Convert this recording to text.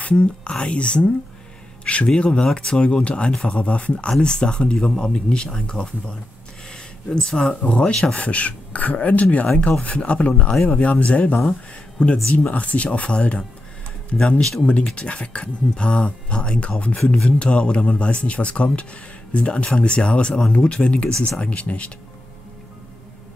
Eisen, schwere Werkzeuge und einfache Waffen, alles Sachen, die wir im Augenblick nicht einkaufen wollen. Und zwar Räucherfisch könnten wir einkaufen für ein Apfel und ein Ei, aber wir haben selber 187 auf Halde. Wir haben nicht unbedingt, ja, wir könnten ein paar einkaufen für den Winter oder man weiß nicht, was kommt. Wir sind Anfang des Jahres, aber notwendig ist es eigentlich nicht.